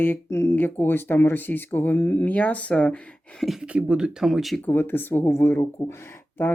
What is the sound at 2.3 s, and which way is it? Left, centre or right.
Speech, left.